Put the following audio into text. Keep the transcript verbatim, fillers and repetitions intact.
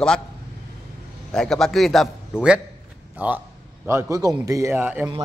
Các bác. Đấy, các bác cứ yên tâm, đủ hết. Đó. Rồi cuối cùng thì à, em.